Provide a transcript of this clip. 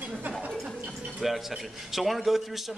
Without exception. So I want to go through some